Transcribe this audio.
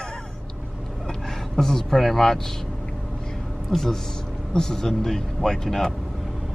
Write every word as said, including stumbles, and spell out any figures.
This is pretty much, this is, this is Indy waking up.